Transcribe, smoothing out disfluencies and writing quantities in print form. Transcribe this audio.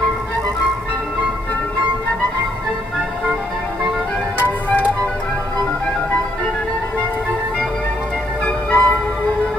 (no speech)